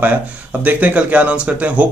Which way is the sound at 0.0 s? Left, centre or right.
Right.